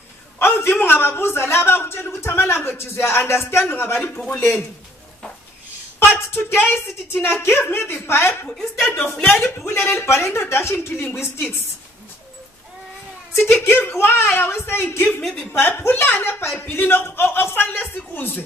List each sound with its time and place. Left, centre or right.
0.4 s a sound: left
0.7 s a woman's voice: left
2.2 s a woman's voice: left
5.9 s a sound: left
6.6 s a woman's voice: left
13.5 s a woman's voice: left